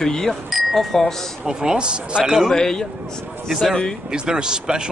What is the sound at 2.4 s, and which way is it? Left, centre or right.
Speech, centre.